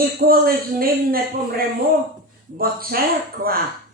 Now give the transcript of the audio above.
Ніколи з ним не помремо, бо церква.